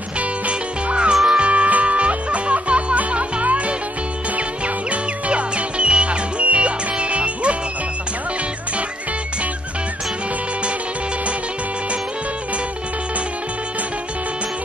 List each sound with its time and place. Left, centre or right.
0.5 s music: right
5.3 s music: right